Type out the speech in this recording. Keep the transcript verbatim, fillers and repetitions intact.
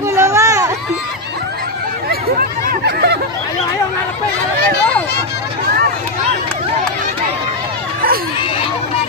Lho, Pak. Ayo, ayo ngarepe, ngarepe.